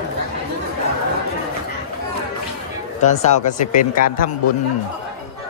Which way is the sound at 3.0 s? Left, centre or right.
Left.